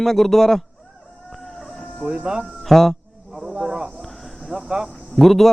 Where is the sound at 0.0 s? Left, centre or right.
Centre.